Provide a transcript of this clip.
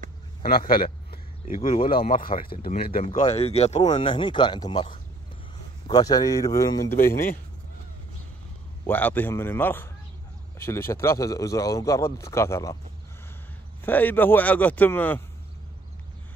هناك هلا. يقول ولا مرخ رحت عندهم من عندهم، قال يطرون ان هني كان عندهم مرخ، قال عشان يجيبون من دبي هني واعطيهم من المرخ اشيل شتلات ويزرعون. قال رد تكاثر هناك. فيبقى هو عقتهم.